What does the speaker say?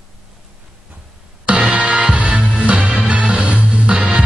(no speech)